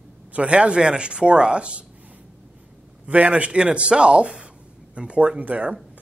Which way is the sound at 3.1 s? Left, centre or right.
Right.